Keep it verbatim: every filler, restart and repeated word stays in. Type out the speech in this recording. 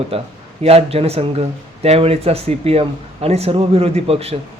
होता. यात जनसंघ, त्यावेळचा C P M आणि सर्व विरोधी पक्ष.